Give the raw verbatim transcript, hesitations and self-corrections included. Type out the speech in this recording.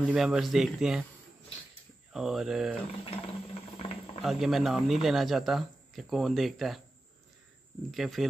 Members देखते हैं और आगे मैं नाम नहीं लेना चाहता कि कौन देखता है, कि फिर।